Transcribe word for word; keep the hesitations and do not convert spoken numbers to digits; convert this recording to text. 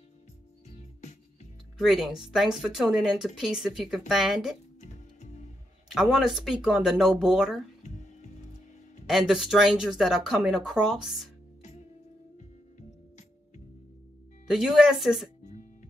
Greetings. Thanks for tuning in to Peace If You Can Find It. I want to speak on the no border and the strangers that are coming across. The U S is